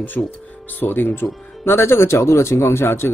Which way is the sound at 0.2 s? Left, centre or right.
Left.